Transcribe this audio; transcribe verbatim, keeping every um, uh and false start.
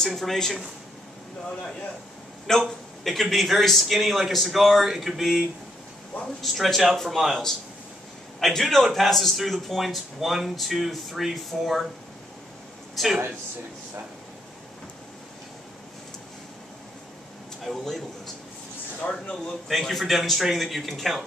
Information? No, not yet. Nope. It could be very skinny like a cigar. It could be stretch out for miles. I do know it passes through the points one, two, three, four, two. Five, six, seven. I will label those. Starting to look like Thank you for demonstrating that you can count.